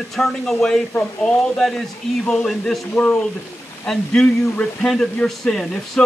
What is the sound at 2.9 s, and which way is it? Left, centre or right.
Speech, centre.